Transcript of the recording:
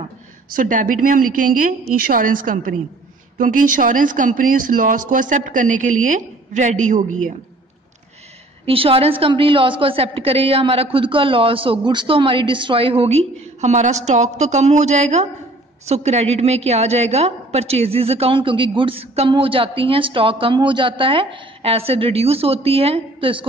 So debit में हम लिखेंगे इंश्योरेंस कंपनी, क्योंकि इंश्योरेंस कंपनी उस लॉस को एक्सेप्ट करने के लिए रेडी हो गई है। Insurance company loss को एक्सेप्ट करे या हमारा खुद का लॉस हो, गुड्स तो हमारी डिस्ट्रॉय होगी, हमारा स्टॉक तो कम हो जाएगा। सो क्रेडिट में क्या आ जाएगा? परचेजेज अकाउंट, क्योंकि गुड्स कम हो जाती हैं, स्टॉक कम हो जाता है, एसेट रिड्यूस होती है, तो इसको।